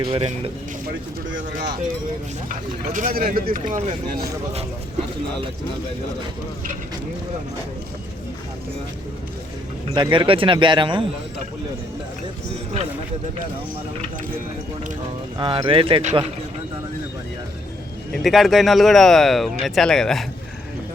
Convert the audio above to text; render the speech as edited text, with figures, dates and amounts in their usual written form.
22. రెండు తీసుకున్నాను. దగ్గరకు వచ్చిన బేరము. రేట్ ఎక్కువ. ఇంటికాడికి పోయిన వాళ్ళు కూడా మెచ్చాలి కదా.